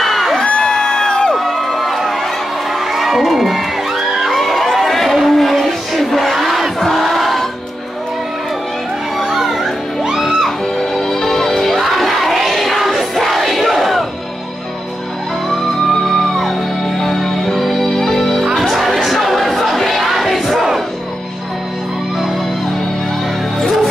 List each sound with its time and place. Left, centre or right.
0.0 s crowd: centre
0.5 s crowd: left
0.7 s music: left
1.3 s crowd: centre
4.7 s a sound: centre
5.7 s battle cry: centre
7.0 s music: centre
9.2 s music: centre
11.0 s music: centre
11.8 s crowd: centre
15.9 s music: centre
18.6 s music: centre
18.9 s crowd: centre